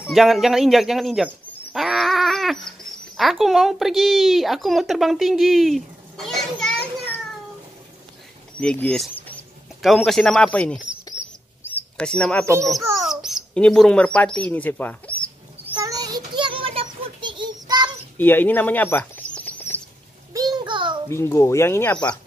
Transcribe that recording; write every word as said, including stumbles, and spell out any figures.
Jangan, jangan injak, jangan injak. Ah, aku mau pergi, aku mau terbang tinggi. Dia guys. Kamu mau kasih nama apa ini? Kasih nama apa, Bu? Bingo. Ini burung merpati ini, Sefa. Kalau itu yang warna putih hitam. Iya, ini namanya apa? Bingo. Bingo. Yang ini apa?